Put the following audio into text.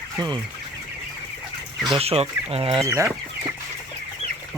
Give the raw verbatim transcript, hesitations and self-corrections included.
হুম দর্শক, না।